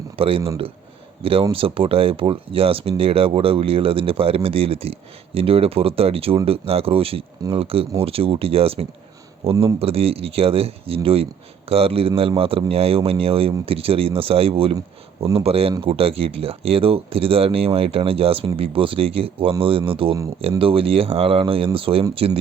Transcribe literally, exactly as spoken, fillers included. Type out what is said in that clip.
പറയുന്നുണ്ട്. ഗ്രൗണ്ട് സപ്പോർട്ടായപ്പോൾ ജാസ്മിന്റെ എടാപോടാ വിളികൾ അതിന്റെ പാരമ്യതയിലെത്തി. ജിന്റോയുടെ പുറത്ത് അടിച്ചുകൊണ്ട് ആക്രോശങ്ങൾക്ക് മൂർച്ച കൂട്ടി ജാസ്മിൻ. ഒന്നും പ്രതികരിക്കാതെ ജിന്റോയും. കാറിലിരുന്നാൽ മാത്രം ന്യായവും അന്യായവും തിരിച്ചറിയുന്ന സായി പോലും ഒന്നും പറയാൻ കൂട്ടാക്കിയിട്ടില്ല. ഏതോ തെറ്റിദ്ധാരണയുമായിട്ടാണ് ജാസ്മിൻ ബിഗ് ബോസിലേക്ക് വന്നത് എന്ന് തോന്നുന്നു. എന്തോ വലിയ ആളാണ് എന്ന് സ്വയം ചിന്തിച്ചു.